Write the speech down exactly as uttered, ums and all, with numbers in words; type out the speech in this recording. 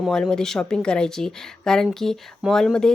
मॉलमध्ये शॉपिंग करायची, कारण की मॉलमध्ये.